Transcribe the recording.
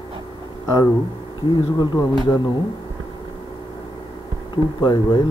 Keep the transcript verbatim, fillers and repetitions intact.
আৰু Q is equal to আমি জানো two pi by.